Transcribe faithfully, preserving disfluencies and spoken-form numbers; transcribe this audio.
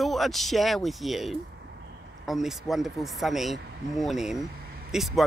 Thought I'd share with you on this wonderful sunny morning this one.